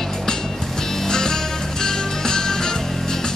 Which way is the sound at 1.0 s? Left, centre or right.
Centre.